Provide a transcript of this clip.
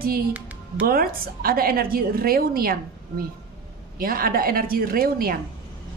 Birds, ada energi reunion nih. Ya, ada energi reunion.